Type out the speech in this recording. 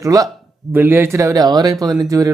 വെള്ളിയാഴ്ച രാവിലെ 6:15 വരെ.